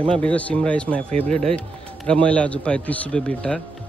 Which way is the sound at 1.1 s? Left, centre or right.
Right.